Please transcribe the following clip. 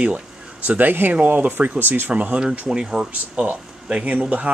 So they handle all the frequencies from 120 hertz up. They handle the high.